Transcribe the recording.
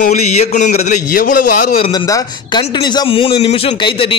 இயக்கணுங்கிறதுல எவ்வளவு ஆர்வம் இருந்திருந்தா கண்டினியூஸா 3 நிமிஷம் கைத்தட்டி.